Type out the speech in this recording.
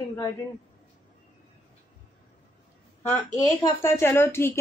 Embroidery. हाँ, एक हफ्ता चलो ठीक।